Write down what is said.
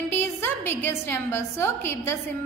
20 is the biggest number. So keep the symbol.